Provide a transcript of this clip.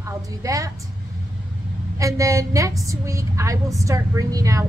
I'll do that. And then next week I will start bringing out